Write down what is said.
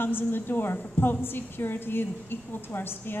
Comes in the door for potency, purity, and equal to our standards.